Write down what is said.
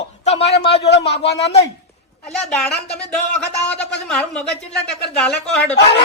તમારે મારા જોડે માગવાના નહીં. એટલે દાડામાં તમે 10 વખત આવો તો પછી મારું મગજ કેટલા ટક્કર ઝાલે કો હેડો.